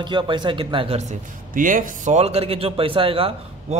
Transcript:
किया पैसा कितना है घर से, तो ये सॉल्व करके जो पैसा आएगा वो।